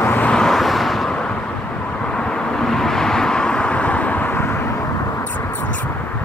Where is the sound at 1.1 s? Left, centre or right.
Centre.